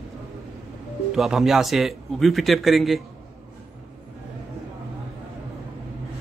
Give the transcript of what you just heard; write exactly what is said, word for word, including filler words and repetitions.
तो अब हम यहाँ से व्यू पे टैप करेंगे।